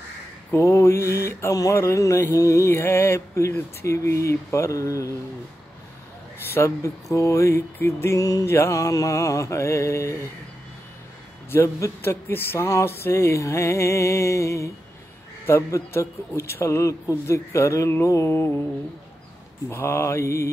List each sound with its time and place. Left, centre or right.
0.5 s a man's voice: left
1.5 s music: left
1.8 s a sound: left
6.5 s a man's voice: left
8.2 s music: left
8.5 s a sound: left
11.5 s a man's voice: left
12.8 s a sound: left
15.4 s a man's voice: left
19.7 s a man's voice: left